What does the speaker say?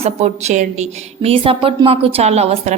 Support చేయండి. మీ support మాకు చాలా అవసరం.